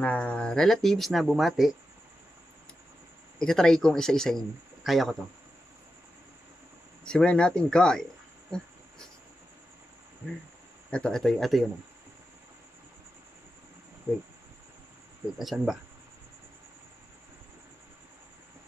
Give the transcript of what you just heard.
Relatives na bumati. Itatry kong isa-isahin. Kaya ko to. Simulan natin kay... Ito yun. Wait. Wait, asan ba?